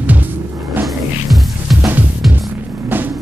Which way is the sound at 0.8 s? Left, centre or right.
Centre.